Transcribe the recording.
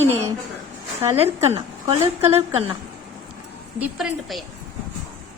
Colour கண்ணா, colour colour கண்ணா, different பையன்.